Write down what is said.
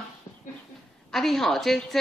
啊，你吼，这。